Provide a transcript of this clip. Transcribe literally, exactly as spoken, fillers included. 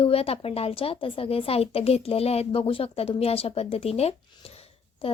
घेऊयात आपण दालचा. तर सगळे साहित्य घेतलेले आहेत, बघू शकता तुम्ही अशा पद्धतीने. तर.